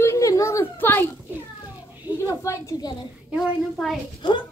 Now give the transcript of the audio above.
Doing another fight. We're gonna fight together. Yeah, we're gonna fight.